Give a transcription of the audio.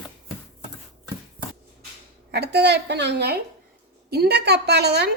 அடுத்ததாக இப்போ நாங்கள் இந்த கப்பால் தான்